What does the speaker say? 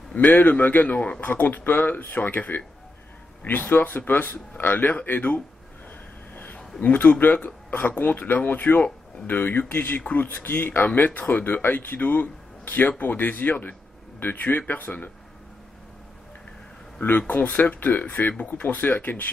Mais le manga ne raconte pas sur un café. L'histoire se passe à l'ère Edo. Muto Black raconte l'aventure de Yukiji Kurotsuki, un maître de Aikido qui a pour désir de tuer personne. Le concept fait beaucoup penser à Kenshin.